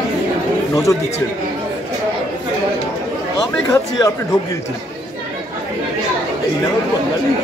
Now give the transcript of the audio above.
নজর দিচ্ছেন। আমি খাচ্ছি, আপনি ঢোক গিলছেন। এই না বাঙালি।